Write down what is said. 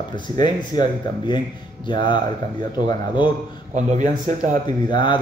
Presidencia y también ya al candidato ganador, cuando habían ciertas actividades.